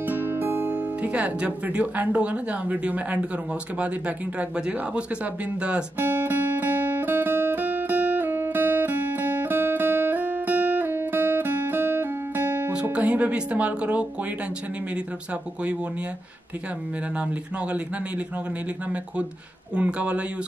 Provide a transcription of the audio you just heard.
ठीक है। जब वीडियो एंड होगा ना, जहाँ वीडियो में एंड करूंगा उसके बाद ये बैकिंग ट्रैक बजेगा, आप उसके साथ बिंदास उसको कहीं पे भी इस्तेमाल करो, कोई टेंशन नहीं, मेरी तरफ से आपको कोई वो नहीं है, ठीक है। मेरा नाम लिखना होगा लिखना, नहीं लिखना होगा नहीं लिखना, मैं खुद उनका वाला यूज़।